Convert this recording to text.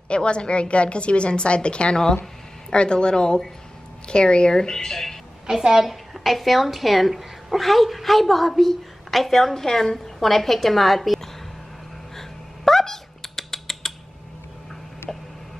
It wasn't very good because he was inside the kennel or the little carrier. I said, I filmed him. Oh, hi, Bobby. I filmed him when I picked him up. Bobby!